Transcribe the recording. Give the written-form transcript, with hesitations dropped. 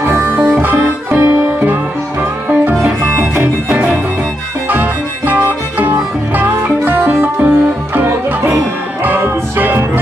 On the boom of the.